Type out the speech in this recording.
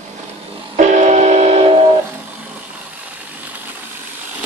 (no speech)